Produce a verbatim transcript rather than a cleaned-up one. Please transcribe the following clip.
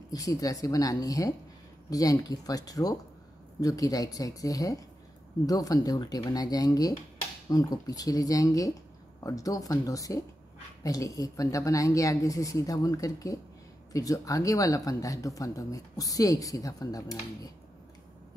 इसी तरह से बनानी है। डिजाइन की फर्स्ट रो जो कि राइट साइड से है, दो फंदे उल्टे बनाए जाएंगे, उनको पीछे ले जाएंगे और दो फंदों से पहले एक फंदा बनाएंगे आगे से सीधा बुन करके, फिर जो आगे वाला फंदा है दो फंदों में उससे एक सीधा फंदा बनाएंगे।